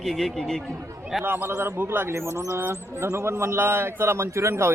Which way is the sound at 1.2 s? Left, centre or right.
Right.